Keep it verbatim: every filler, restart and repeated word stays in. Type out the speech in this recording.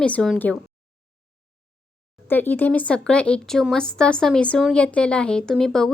मिसळून घेऊ. तर इथे मी सगळं एकजीव मस्त असं मिसळून घेतलेलं आहे. तुम्ही बघू.